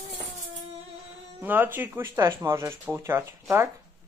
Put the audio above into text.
No, Cikuś też możesz puciać, tak?